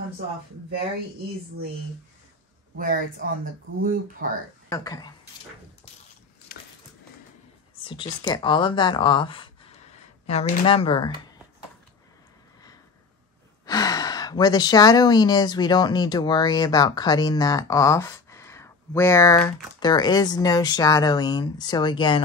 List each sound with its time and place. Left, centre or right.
2.8 s speech: right
4.6 s speech: centre
6.5 s a sound: left
7.8 s speech: centre
13.7 s speech: centre